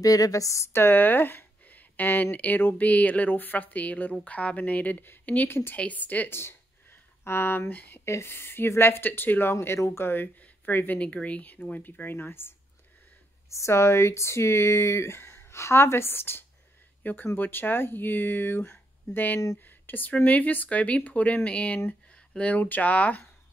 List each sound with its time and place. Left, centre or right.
0.0 s speech: left
0.7 s speech: left
5.5 s speech: left
5.8 s speech: left
8.0 s speech: left
13.5 s speech: left